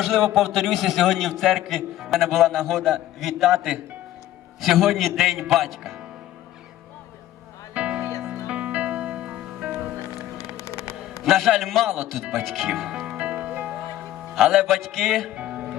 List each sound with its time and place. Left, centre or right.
0.0 s a man's voice: centre
7.7 s music: right
10.3 s a sound: left
11.2 s a man's voice: centre
13.1 s music: right
14.3 s a man's voice: centre
15.4 s music: right